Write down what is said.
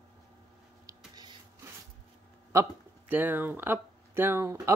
Up, down, up, down, up.